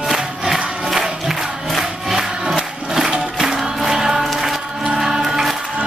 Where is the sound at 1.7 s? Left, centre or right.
Centre.